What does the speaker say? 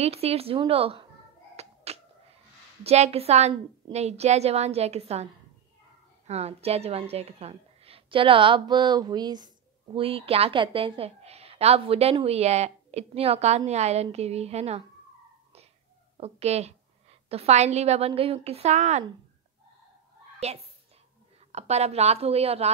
Seeds ढूंढो। जय किसान नहीं, जय जवान जय किसान। हाँ, जय जवान जय किसान। चलो अब हुई क्या कहते हैं इसे, अब वुडन हुई है, इतनी औकात नहीं आयरन की भी, है ना। ओके तो फाइनली मैं बन गई हूँ किसान। यस। पर अब रात हो गई और रात।